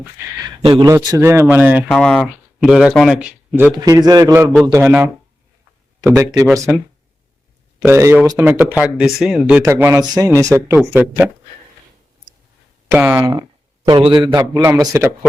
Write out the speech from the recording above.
এগুলো হচ্ছে যে মানে হাওয়া ধরে রাখা অনেক, যেহেতু ফ্রিজের এগুলো আর বলতে হয় না, তো দেখতেই পারছেন। তো এই অবস্থা আমি একটা থাক দিছি, দুই থাক বানাচ্ছি, নিচে একটা উপরে একটা। তা পরবর্তী ধাপগুলো আমরা সেট আপ।